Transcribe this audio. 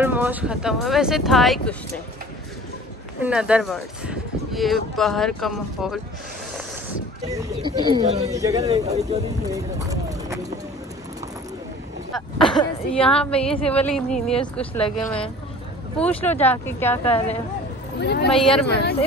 Almost ख़त्म हुआ, वैसे था ही कुछ नहीं। In other words ये बाहर का माहौल। यहाँ पे ये सिविल इंजीनियर्स कुछ लगे हुए हैं, पूछ लो जाके क्या कर रहे हैं। मेजरमेंट।